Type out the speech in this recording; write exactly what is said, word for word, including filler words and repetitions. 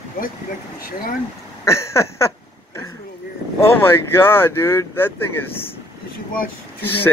What? You like to be shit on? That's a little weird. Oh my god, dude. That thing is You should watch two minutes.